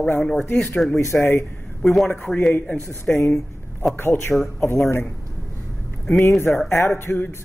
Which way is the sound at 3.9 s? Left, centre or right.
Left.